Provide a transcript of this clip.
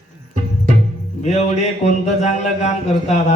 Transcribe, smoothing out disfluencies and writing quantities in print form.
बेवडे कोणतं चांगलं काम करतात?